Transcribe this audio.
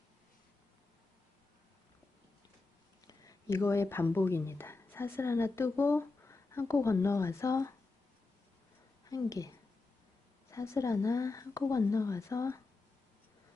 이거의 반복입니다. 사슬 하나 뜨고 한 코 건너가서 한 개, 사슬 하나 한 코 건너가서.